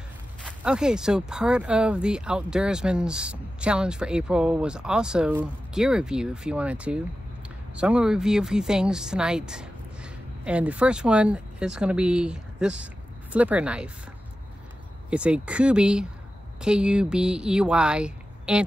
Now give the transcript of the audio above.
Okay, so part of the Outdoorsman's challenge for April was also gear review if you wanted to. So I'm going to review a few things tonight. And the first one is going to be this flipper knife. It's a Kubey, Kubey,